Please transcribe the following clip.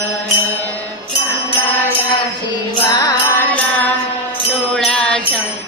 सांगाया शिवाला डोळा.